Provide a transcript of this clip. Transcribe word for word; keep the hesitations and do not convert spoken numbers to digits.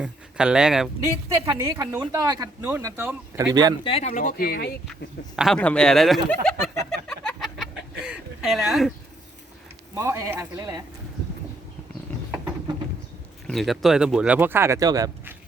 คันแรกครับ นี่เสร็จคันนี้คันนู้นต่อคันนู้นคันส้ม คาริเบียน จะให้ทำระบบแอร์ให้อีก อ้าวทำแอร์ได้ด้วย แอร์แล้วหม้อแอร์อะไรเรียกอะไรนะ นี่ก็ต้วยตะบุญแล้วพวกข้ากระเจ้าครับ